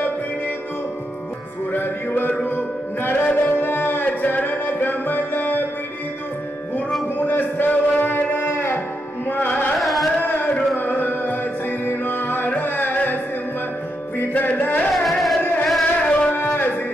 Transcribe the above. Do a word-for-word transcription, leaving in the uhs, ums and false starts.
ಪಿಡಿದು ಸುರರಿವರು ನರರೆಲ್ಲ ಚರಣ ಕಮಲ ಪಿಡಿದು ಗುರುಗುಣಸ್ತವನ ಮಾಡೋ ಶ್ರೀ ನಾರಸಿಂಹ ವಿಠಲ.